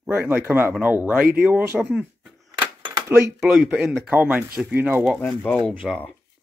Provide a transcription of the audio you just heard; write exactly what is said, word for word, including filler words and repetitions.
Reckon they come out of an old radio or something? Bleep bloop it in the comments if you know what them bulbs are.